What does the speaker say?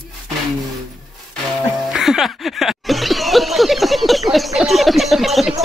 3, 4।